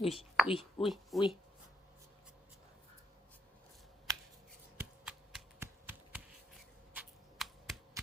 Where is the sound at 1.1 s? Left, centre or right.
Centre.